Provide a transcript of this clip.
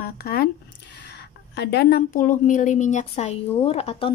Makan. Ada 60 ml minyak sayur atau